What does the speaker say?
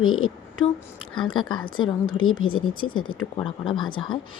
একটু হালকা কালচে রং ধরিয়ে ভেজে নিচ্ছি যাতে একটু কড়া কড়া ভাজা হয়।